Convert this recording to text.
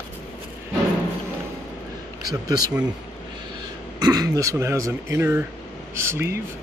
Except this one, this one has an inner sleeve.